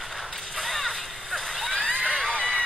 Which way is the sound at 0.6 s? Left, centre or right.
Centre.